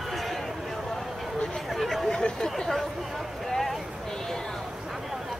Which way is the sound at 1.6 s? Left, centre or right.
Centre.